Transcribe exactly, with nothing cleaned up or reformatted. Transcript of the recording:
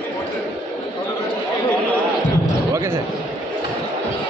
Okay sir.